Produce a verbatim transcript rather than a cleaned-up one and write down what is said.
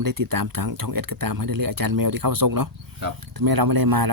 ได้ติดตามทางช่องเอ็ดก็ตามให้ได้เลขอาจารย์แมวที่เข้าทรงเนาะ ครับ ถึงแม้เราไม่ได้มา